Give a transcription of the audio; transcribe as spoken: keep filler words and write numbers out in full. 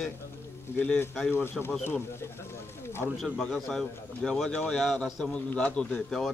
गेले काही वर्षापासून अरुण शेठ भगत साहेब जेव्हा जेव्हा या रस्त्यामधून जात होते तेव्हा.